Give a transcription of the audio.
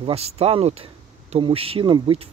Восстанут, то мужчинам быть.